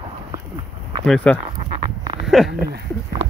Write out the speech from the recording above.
Ahí está.